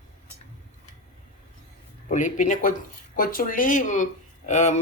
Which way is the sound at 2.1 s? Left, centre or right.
Left.